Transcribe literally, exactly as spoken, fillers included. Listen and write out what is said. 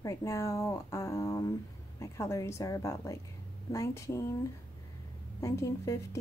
Right now, um, my calories are about like nineteen, nineteen fifty.